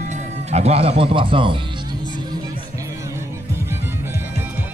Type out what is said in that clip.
Aguarda a pontuação.